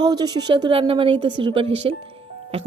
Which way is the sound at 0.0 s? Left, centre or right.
Centre.